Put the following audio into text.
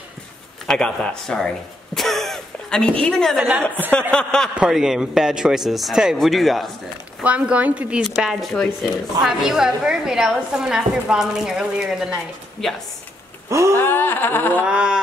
I got that. Sorry. I mean, even M&M's. Party game, bad choices. Hey, what do you got? Well, I'm going through these bad choices. Have you ever made out with someone after vomiting earlier in the night? Yes. Wow.